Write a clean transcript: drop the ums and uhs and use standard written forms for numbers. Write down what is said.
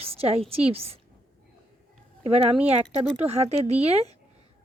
চাই, চিপস। এবার আমি একটা দুটো হাতে দিয়ে।